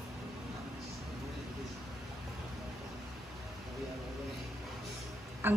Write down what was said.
Ang